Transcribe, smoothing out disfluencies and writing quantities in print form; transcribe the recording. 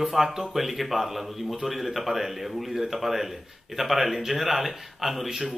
Ho fatto, quelli che parlano di motori delle tapparelle, rulli delle tapparelle e tapparelle in generale hanno ricevuto.